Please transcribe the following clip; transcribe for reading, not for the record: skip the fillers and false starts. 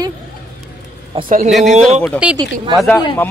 అసలు నేను తీస్తాను ఫోటో. తీ, తీ, తీ. మజా.